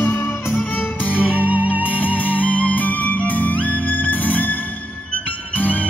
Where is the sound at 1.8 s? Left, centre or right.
Left.